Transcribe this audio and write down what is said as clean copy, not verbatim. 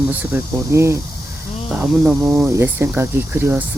모습을 보니 너무너무 옛 생각이 그리웠습니다.